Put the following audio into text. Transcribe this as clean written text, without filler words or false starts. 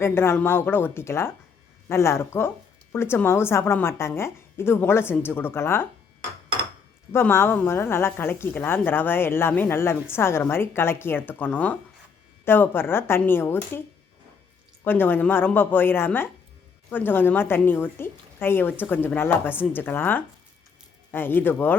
2 நாள் மாவு கூட ஊற்றிக்கலாம், நல்லாயிருக்கும். புளிச்ச மாவு சாப்பிட மாட்டாங்க, இது போல் செஞ்சு கொடுக்கலாம். இப்போ மாவை முதல்ல நல்லா கலக்கிக்கலாம். இந்த ரவை எல்லாமே நல்லா மிக்ஸ் ஆகிற மாதிரி கலக்கி எடுத்துக்கணும். தேவைப்படுற தண்ணியை ஊற்றி கொஞ்சம் கொஞ்சமாக, ரொம்ப போயிடாமல் கொஞ்சம் கொஞ்சமாக தண்ணி ஊற்றி கையை வச்சு கொஞ்சம் நல்லா பிசைஞ்சுக்கலாம். இது போல்.